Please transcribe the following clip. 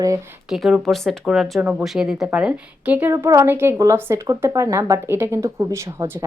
কেকের উপর সেট করার জন্য বসিয়ে দিতে পারেন। কেকের উপর অনেকে গোলাপ সেট করতে পারে না, বাট এটা কিন্তু খুবই সহজ।